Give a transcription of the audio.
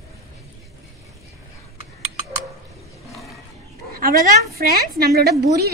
அவ்வளோதான் ஃப்ரெண்ட்ஸ், நம்மளோட பூரி.